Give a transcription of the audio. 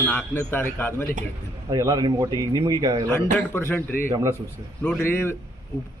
4ನೇ ತಾರೀಕು ಆದಮೇಲೆ ಹೇಳ್ತೀನಿ. ಅದು ಎಲ್ಲರೂ ನಿಮ್ಗೆ ಒಟ್ಟಿಗೆ ನಿಮಗೀಗ 100% ರೀ. ಬೆಂಬಲ ಸೂಚಿಸಿ. ನೋಡ್ರಿ.